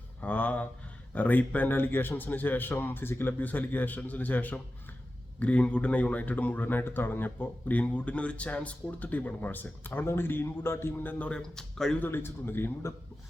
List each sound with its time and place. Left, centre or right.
0.2 s a man's voice: left
11.3 s speech: centre
11.9 s a man's voice: left